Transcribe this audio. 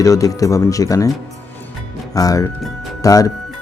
দেখতে পাবেন সেখানে। আর তার